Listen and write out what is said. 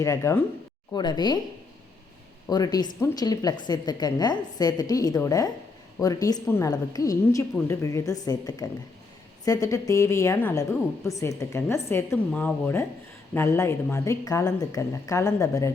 சீரகம், கூடவே ஒரு teaspoon chilli flakes சேர்த்துக்கங்க. சேர்த்துட்டு இதோட ஒரு டீஸ்பூன் அளவுக்கு இஞ்சி பூண்டு விழுது சேர்த்துக்கங்க. சேர்த்துட்டு தேவையான அளவு உப்பு சேர்த்துக்கங்க. சேர்த்து மாவோட நல்லா இது மாதிரி கலந்துக்கங்க. கலந்த பிறகு.